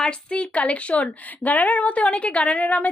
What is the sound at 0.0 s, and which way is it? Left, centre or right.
A woman's voice, centre.